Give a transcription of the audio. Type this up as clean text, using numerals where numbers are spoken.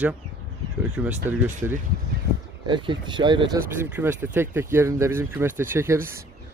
Şöyle kümesleri göstereyim. Erkek dişi ayıracağız. Bizim kümeste tek tek yerinde bizim kümeste çekeriz.